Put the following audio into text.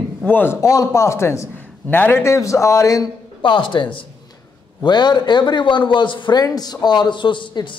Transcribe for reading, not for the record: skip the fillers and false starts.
Was, all past tense. Narratives are in past tense. Where everyone was friends or so it's.